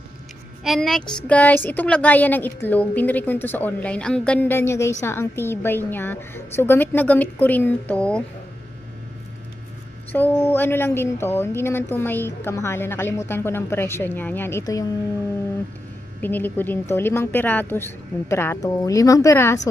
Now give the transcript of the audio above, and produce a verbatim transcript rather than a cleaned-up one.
And next guys, itong lagayan ng itlog, binili ko ito sa online. Ang ganda niya guys, ha, ang tibay niya. So gamit na gamit ko rin to. So ano lang din to, hindi naman to may kamahalan. Nakalimutan ko ng presyo niya. Yan, ito yung binili ko din to. Limang piratos, limang pirato, limang piraso.